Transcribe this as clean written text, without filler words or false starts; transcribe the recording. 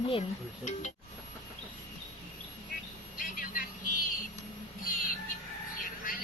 เห็น